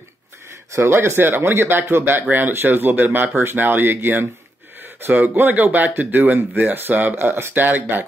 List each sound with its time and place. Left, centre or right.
0.7 s speech: right
7.2 s speech: right